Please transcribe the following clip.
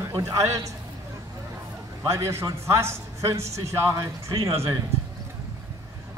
Und alt, weil wir schon fast 50 Jahre Kriener sind.